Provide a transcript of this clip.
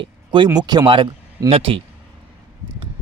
કોઈ મુખ્ય માર્ગ નથી.